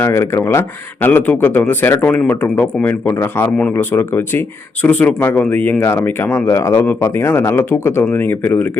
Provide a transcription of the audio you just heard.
இருக்கிறவங்களாம் நல்ல தூக்கத்தை வந்து செரட்டோனின் மற்றும் டோபமைன் போன்ற ஹார்மோன்களை சுரக்க வச்சு சுறுசுறுப்பாக வந்து இயங்க ஆரம்பிக்காமல் அந்த அதாவது பார்த்தீங்கன்னா அந்த நல்ல தூக்கத்தை வந்து நீங்கள் பெறுவதற்கு.